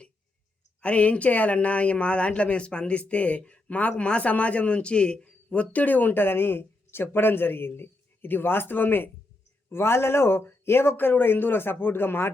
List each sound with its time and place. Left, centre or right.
0.8 s speech: centre